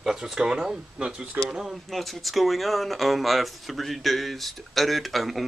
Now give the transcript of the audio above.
That's what's going on. That's what's going on. That's what's going on. I have 3 days to edit. I'm